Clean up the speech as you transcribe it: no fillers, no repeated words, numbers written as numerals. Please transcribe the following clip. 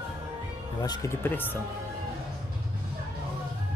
Eu acho que é de pressão.